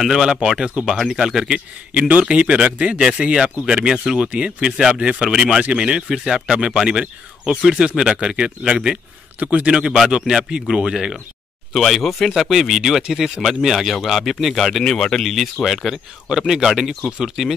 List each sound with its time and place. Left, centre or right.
0.0 s speech: centre
2.0 s speech: right
2.2 s speech: centre
9.4 s speech: right
9.9 s speech: centre
11.7 s speech: centre